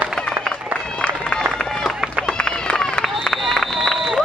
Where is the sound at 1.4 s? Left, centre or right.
Centre.